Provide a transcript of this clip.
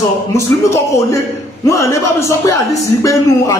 Sọ mùsùlùmí kọ́kọ́ lé wọ́n lè bá mi sọ pé àdìsí pé nù.